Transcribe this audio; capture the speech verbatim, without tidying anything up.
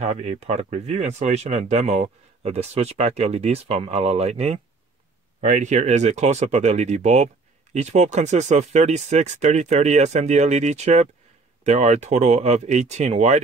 Have a product review, installation, and demo of the switchback L E Ds from Alalighting. All right, here is a close-up of the L E D bulb. Each bulb consists of thirty-six thirty thirty S M D L E D chip. There are a total of eighteen white